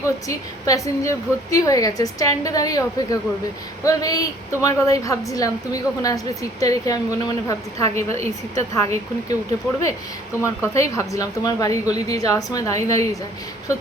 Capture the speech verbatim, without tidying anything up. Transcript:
করছি, প্যাসেঞ্জার ভর্তি হয়ে গেছে, স্ট্যান্ডে দাঁড়িয়ে অপেক্ষা করবে। বলবে এই তোমার কথাই ভাবছিলাম, তুমি কখন আসবে, সিটটা রেখে আমি মনে মনে ভাবছি থাক এবার এই সিটটা থাক, এক্ষুনি কেউ উঠে পড়বে, তোমার কথাই ভাবছিলাম, তোমার বাড়ির গলি দিয়ে যাওয়ার সময় দাঁড়িয়ে দাঁড়িয়ে যায়। সত্যি।